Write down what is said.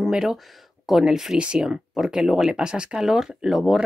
Número con el Frixion, porque luego le pasas calor, lo borras.